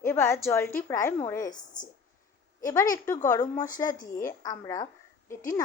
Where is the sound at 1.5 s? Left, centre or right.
Left.